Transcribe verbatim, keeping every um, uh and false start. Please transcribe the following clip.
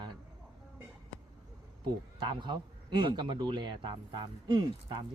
ปลูกตามเขา อืม แล้วก็มาดูแลตามตาม อืม ตาม